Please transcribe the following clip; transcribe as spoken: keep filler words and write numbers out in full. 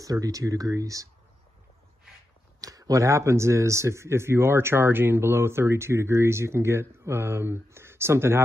thirty-two degrees. What happens is if, if you are charging below thirty-two degrees, you can get um, something happen.